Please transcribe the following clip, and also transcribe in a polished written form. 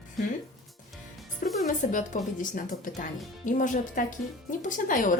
Spróbujmy sobie odpowiedzieć na to pytanie. Mimo że ptaki nie posiadają